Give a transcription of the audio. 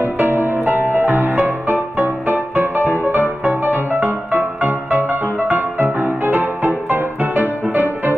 (no speech)